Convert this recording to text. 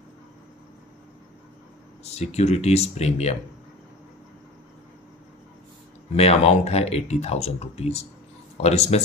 Securities premium में amount है 80,000 rupees और इसमें।